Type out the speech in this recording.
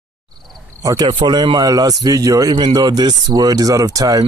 Okay, following my last video, even though this word is out of time,